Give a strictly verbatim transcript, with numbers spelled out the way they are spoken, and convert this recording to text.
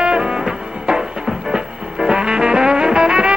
(no speech)